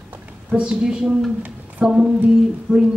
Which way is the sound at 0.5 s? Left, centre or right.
Right.